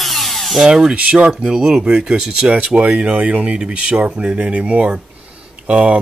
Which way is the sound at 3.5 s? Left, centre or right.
Right.